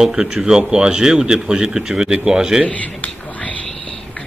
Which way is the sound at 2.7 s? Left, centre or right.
Left.